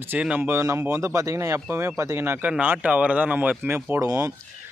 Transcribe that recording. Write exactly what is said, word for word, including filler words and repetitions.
சரி, நம்ம நம்ம வந்து பார்த்திங்கன்னா எப்போவுமே பார்த்திங்கனாக்கா நாட்டு அவரை தான் நம்ம எப்போவுமே போடுவோம்.